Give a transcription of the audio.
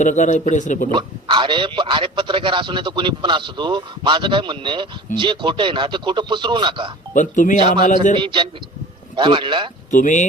पत्रकार आहे, press reporter. अरे पत्रकार असू नाही तर कुणी पण असू, तू माझं काय म्हणणं आहे, जे खोटं आहे ना ते खोटं पसरू नका. पण तुम्ही ज्या आम्हाला जर माणसांनी काय म्हणलं? तुम्ही.